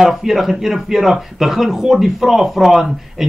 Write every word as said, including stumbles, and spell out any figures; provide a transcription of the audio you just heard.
veertig en een-en-veertig begin God die vraag vra en, en.